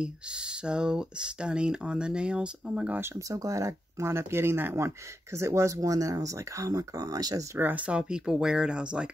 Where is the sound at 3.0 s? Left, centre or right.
Right.